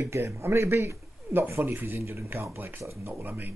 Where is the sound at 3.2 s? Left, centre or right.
Right.